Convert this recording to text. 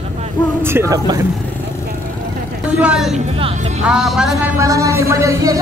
Cik 8. Jual barangan-barangan daripada.